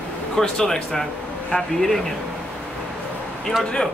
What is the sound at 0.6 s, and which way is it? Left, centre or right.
Speech, centre.